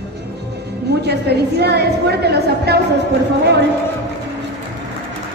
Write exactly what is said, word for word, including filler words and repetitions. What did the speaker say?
Muchas felicidades, fuerte los aplausos, por favor.